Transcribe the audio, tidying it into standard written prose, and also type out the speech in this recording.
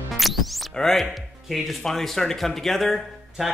All right, cage is finally starting to come together.